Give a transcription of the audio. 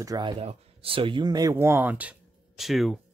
Dry though, so you may want to.